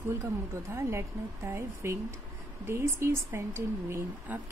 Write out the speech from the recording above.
School का मोटो था let not thy winged days be spent in vain.